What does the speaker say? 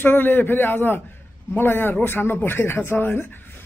रोस्टरले फेरि आज मलाई यहाँ रोस्ट हान्न बोलाइरहेको छ होइन।